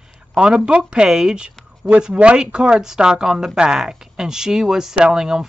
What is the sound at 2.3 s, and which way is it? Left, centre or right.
Speech, right.